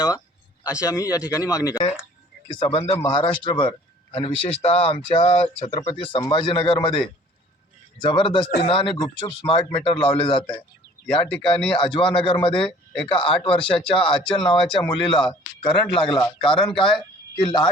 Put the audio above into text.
अशी आम्ही या ठिकाणी मागणी करतो. की सबंध महाराष्ट्रभर आणि विशेषतः आमच्या छत्रपती संभाजीनगरमध्ये जबरदस्तीनं आणि गुपचूप स्मार्ट मीटर लावले जात आहे. या ठिकाणी अजवानगरमध्ये एका 8 वर्षाच्या आचल नावाच्या मुलीला करंट लागला. कारण काय की?